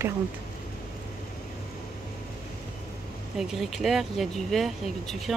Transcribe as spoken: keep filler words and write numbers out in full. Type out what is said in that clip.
Quarante. Il y a gris clair, il y a du vert, il y a du gris.